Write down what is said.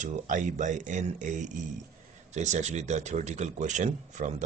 to I by NAE. So it's actually the theoretical question from the